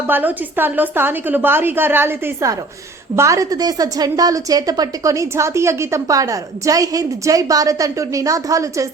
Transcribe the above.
బలోచిస్తాన్లో స్థానికులు భారీగా ర్యాలీ తీశారు. భారతదేశ జెండాలు చేతపట్టుకొని జాతీయ గీతం పాడారు. జై హింద్, జై భారత్ అంటూ నినాదాలు చేశారు.